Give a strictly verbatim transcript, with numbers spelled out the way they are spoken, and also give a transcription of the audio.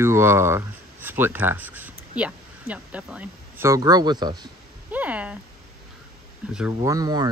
Uh, split tasks. Yeah, yep, definitely. So grow with us. Yeah. Is there one more?